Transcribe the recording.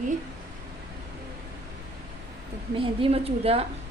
ꯃꯦꯍꯦꯟꯗꯤ ꯃꯆꯨꯗ।